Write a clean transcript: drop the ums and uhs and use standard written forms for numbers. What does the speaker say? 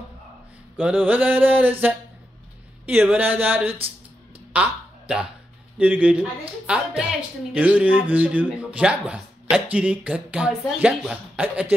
Quando você ah, tá. Ah, tá. Jaguar, atiricaca, jaguar.